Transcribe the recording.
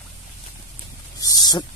Set.